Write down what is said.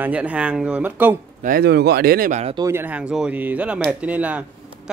Nhận hàng rồi mất công. Đấy, rồi gọi đến này bảo là tôi nhận hàng rồi thì rất là mệt, cho nên là.